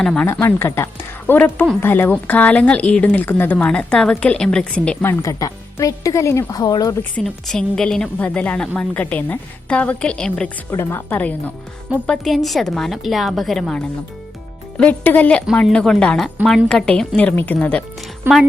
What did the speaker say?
മാണ് മൺകട്ട. ഉറപ്പും ഫലവും കാലങ്ങൾ ഈടുനിൽക്കുന്നതുമാണ് തവക്കൽ എംബ്രിക്സിന്റെ മൺകട്ട. വെട്ടുകല്ലിനും ഹോളോ ബ്രിക്സിനും ചെങ്കല്ലിനും ബദലാണ് മൺകട്ടയെന്ന് തവക്കൽ എംബ്രിക്സ് ഉടമ പറയുന്നു. 35% ലാഭകരമാണെന്നും. വെട്ടുകല്ല് മണ്ണുകൊണ്ടാണ് മൺകട്ടയും നിർമ്മിക്കുന്നത്.